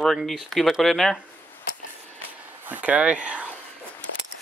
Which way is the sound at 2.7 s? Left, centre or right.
Right.